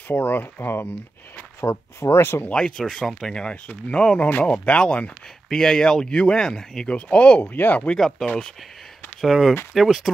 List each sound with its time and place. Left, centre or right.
0.1 s speech: left
1.6 s speech: left
2.8 s speech: centre; by 5.1 s left
5.5 s speech: centre; by 7.9 s left
8.2 s speech: centre
9.2 s speech: centre